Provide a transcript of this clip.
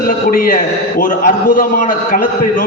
செல்லக்கூடிய ஒரு அற்புதமான களத்தை.